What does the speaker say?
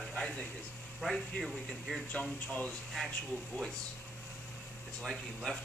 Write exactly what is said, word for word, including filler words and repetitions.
I think, is right here we can hear Zheng Chao's actual voice. It's like he left.